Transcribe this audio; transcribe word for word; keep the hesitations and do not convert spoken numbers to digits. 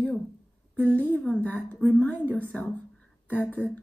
You. Believe on that. Remind yourself that uh,